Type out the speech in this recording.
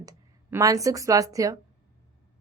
માનસિક સ્વાસ્થ્ય.